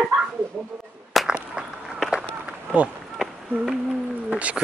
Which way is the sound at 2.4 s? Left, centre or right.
Centre.